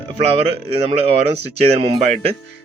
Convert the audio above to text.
Flower നമ്മൾ ഓരോ stitch ചെയ്യുന്നതിന് മുമ്പായിട്ട്.